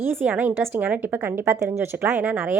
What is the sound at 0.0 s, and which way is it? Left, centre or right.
Speech, right.